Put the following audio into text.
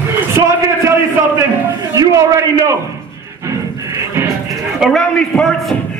So I'm going to tell you something you already know. Around these parts,